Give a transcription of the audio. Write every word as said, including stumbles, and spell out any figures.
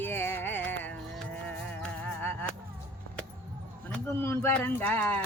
உனக்கு முன் பறந்த.